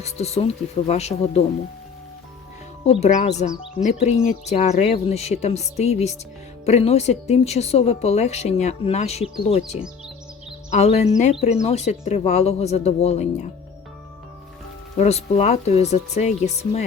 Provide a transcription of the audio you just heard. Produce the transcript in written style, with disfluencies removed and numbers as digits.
Стосунків і вашого дому. Образа, неприйняття, ревнощі та мстивість приносять тимчасове полегшення нашій плоті, але не приносять тривалого задоволення. Розплатою за це є смерть.